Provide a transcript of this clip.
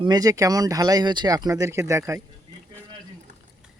মেঝে কেমন ঢালাই হয়েছে আপনাদেরকে দেখাই।